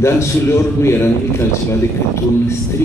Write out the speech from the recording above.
Dansul lor nu era nimic altceva decât un strict.